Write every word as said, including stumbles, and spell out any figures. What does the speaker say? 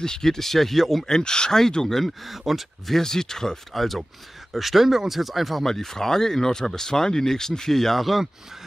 Geht es ja hier um Entscheidungen und wer sie trifft. Also stellen wir uns jetzt einfach mal die Frage in Nordrhein-Westfalen die nächsten vier Jahre.